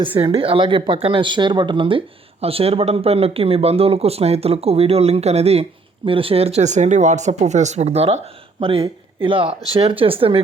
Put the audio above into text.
చేసేయండి. అలాగే పక్కనే షేర్ బటన్ ఉంది. ఆ షేర్ బటన్ పైన నొక్కి మీ బంధువులకు, స్నేహితులకు వీడియో లింక్ అనేది మీరు షేర్ చేసేయండి వాట్సాప్, ఫేస్బుక్ ద్వారా. మరి ఇలా షేర్ చేస్తే మీకు.